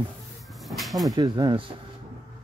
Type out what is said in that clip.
How much is this?